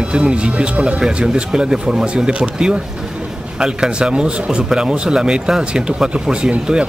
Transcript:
Municipios con la creación de escuelas de formación deportiva. Alcanzamos o superamos la meta al 104% de